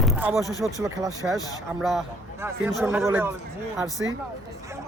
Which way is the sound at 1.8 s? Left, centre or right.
Centre.